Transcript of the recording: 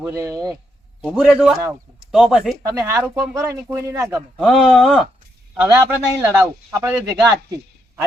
રે. ઊભું રે જોવા. ના ઊભું. તો પછી? તમે સારું કામ કરો ને, કોઈને ના ગમે. હા. હવે આપણે નહીં લડાવું, આપણે બે ભેગા હાથથી.